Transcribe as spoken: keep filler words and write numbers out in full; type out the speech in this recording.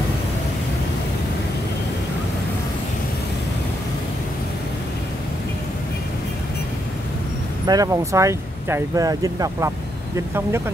Đây là vòng xoay chạy về Dinh Độc Lập, Dinh Thống Nhất.